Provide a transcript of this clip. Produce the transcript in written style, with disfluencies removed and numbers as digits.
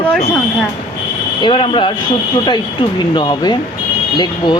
জোড় সংখ্যা। এবার আমরা সূত্রটা একটু ভিন্ন হবে, লিখব।